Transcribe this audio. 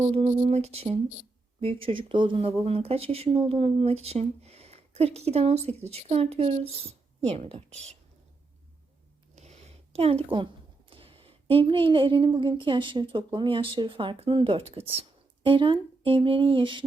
Olduğunu bulmak için, büyük çocuk doğduğunda babanın kaç yaşında olduğunu bulmak için 42'den 18'i çıkartıyoruz. 24. Geldik 10. Emre ile Eren'in bugünkü yaşları toplamı yaşları farkının 4 katı. Eren, Emre'nin yaşını